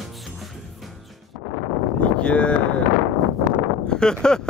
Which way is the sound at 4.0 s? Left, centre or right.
Centre.